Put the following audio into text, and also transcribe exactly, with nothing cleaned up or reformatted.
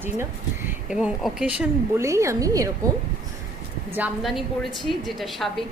না, এবং অকেশন বলেই আমি এরকম জামদানি পরেছি, যেটা সাবেক।